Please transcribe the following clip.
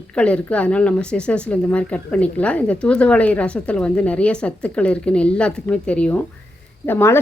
இருக்குது. அதனால் நம்ம சிசர்ஸில் இந்த மாதிரி கட் பண்ணிக்கலாம். இந்த தூதுவளை ரசத்தில் வந்து நிறைய சத்துக்கள் இருக்குதுன்னு எல்லாத்துக்குமே தெரியும். இந்த மழை.